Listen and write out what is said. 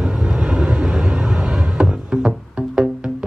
(no speech)